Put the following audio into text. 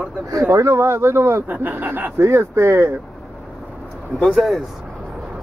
Hoy nomás, hoy nomás. Sí, entonces,